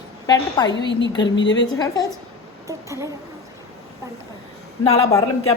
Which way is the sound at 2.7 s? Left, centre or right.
Centre.